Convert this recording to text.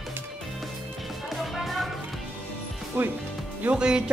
Uy, Yuki.